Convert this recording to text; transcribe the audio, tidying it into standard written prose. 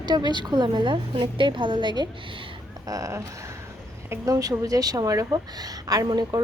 এটা বেশ খোলামেলা, অনেকটাই ভালো লাগে, একদম সবুজের সমারোহ। আর মনে করো।